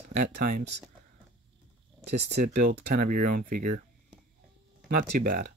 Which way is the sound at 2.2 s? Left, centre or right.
Right.